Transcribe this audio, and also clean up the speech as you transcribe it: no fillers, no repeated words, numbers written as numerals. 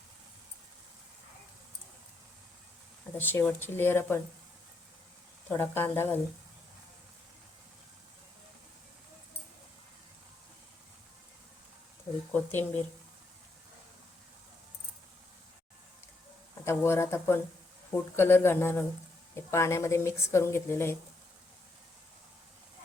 आता शेवटची लेअर आपण थोडा कांदा घालू, थोडी कोथिंबीर. आता वरात आपण फूड कलर घालणार आहोत. हे पाण्यामध्ये मिक्स करून घेतलेले आहेत.